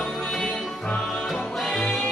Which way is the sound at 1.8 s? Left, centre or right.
Centre.